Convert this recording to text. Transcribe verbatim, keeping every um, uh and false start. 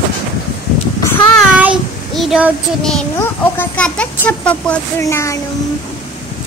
Hi, ఈరోజు నేను ఒక కథ చెప్పబోతున్నాను.